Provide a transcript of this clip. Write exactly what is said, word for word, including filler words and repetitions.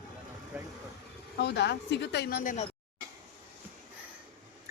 ಹೌದಾ? ಸಿಗುತ್ತಾ ಇನ್ನೊಂದೇನಾದ್ರು?